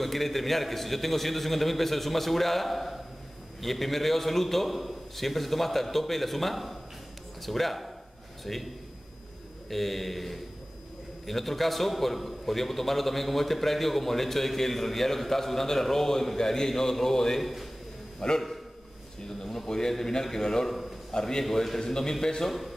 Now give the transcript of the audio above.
Quiere determinar que si yo tengo 150.000 pesos de suma asegurada y el primer riesgo absoluto, siempre se toma hasta el tope de la suma asegurada, ¿sí? En otro caso, podríamos tomarlo también como este práctico, como el hecho de que en realidad lo que estaba asegurando era robo de mercadería y no robo de valores, ¿sí? Donde uno podría determinar que el valor a riesgo es de 300.000 pesos.